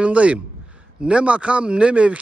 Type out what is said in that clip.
Yanındayım. Ne makam ne mevki.